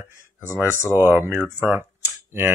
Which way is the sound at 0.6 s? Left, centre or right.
Left.